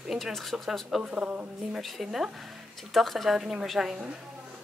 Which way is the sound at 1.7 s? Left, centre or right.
Centre.